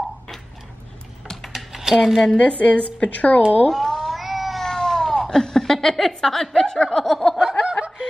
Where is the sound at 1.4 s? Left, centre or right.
Centre.